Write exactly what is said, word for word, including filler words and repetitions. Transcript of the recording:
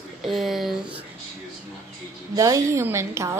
is The Human Couch.